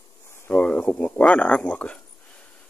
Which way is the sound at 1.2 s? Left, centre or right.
Centre.